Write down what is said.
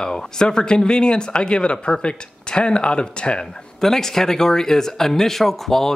So for convenience, I give it a perfect 10 out of 10. The next category is initial quality.